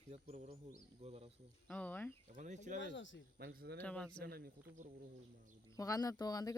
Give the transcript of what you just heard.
বড় বড় গদার আছে। ও। ওখানে ছিল মানে কত বড় বড় হোল মা। ওখানে তো ওখান থেকে।